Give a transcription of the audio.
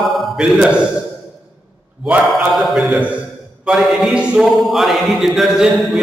Builders. What are the builders? For any soap or any detergent, we